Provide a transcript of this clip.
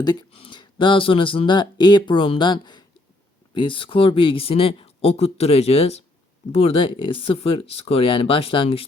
Daha sonrasında EEPROM'dan skor bilgisini okutturacağız. Burada 0 skor, yani başlangıç.